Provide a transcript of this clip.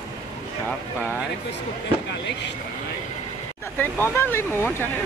Rapaz. Eu escutei um galé estranho. Ainda tem bomba ali, um monte, né?